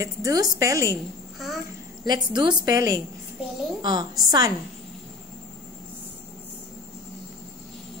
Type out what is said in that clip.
Let's do spelling. Huh? Let's do spelling. Spelling? Oh, sun.